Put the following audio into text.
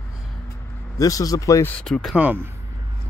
This is the place to come.